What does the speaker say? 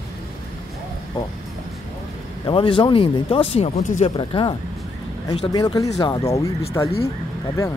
Ó. É uma visão linda. Então assim, ó, quando vocês vierem pra cá, a gente tá bem localizado, ó. O Ibis tá ali, tá vendo?